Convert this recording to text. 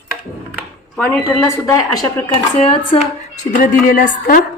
मॉनिटरला सुद्धा अशा प्रकारचंच छिद्र दिलेलं असतं.